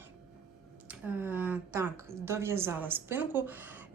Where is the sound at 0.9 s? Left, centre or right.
Centre.